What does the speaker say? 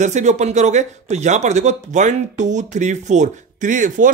इधर से भी ओपन करोगे तो यहां पर देखो 1 2 3 4 3 4।